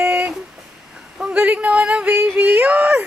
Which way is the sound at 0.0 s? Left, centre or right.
Right.